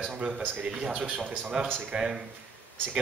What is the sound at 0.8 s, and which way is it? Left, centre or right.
Speech, right.